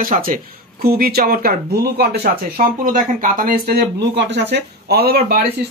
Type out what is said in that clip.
আছে, খুবই চমৎকার ব্লু কন্ট্রাস্ট আছে। সম্পূর্ণ দেখেন কাতানের স্টাইলের ব্লু কন্ট্রাস্ট আছে, অল ওভার বাড়ি।